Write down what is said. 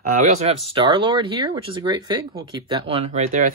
We also have Star-Lord here, which is a great fig. We'll keep that one right there. I